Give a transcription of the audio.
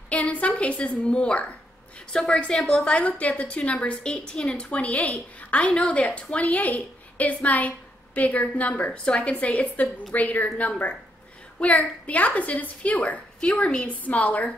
And in some cases, more. So for example, if I looked at the two numbers 18 and 28, I know that 28 is my bigger number. So I can say it's the greater number. Where the opposite is fewer. Fewer means smaller.